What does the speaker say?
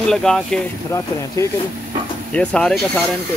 लगा के रख रहे हैं, ठीक है जी। ये सारे का सारे इनको।